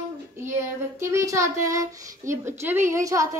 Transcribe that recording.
ये व्यक्ति भी चाहते हैं, ये बच्चे भी यही चाहते हैं।